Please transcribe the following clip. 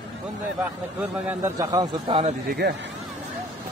Bunday baxtni ko'rmagandir jahon sultoni deydi.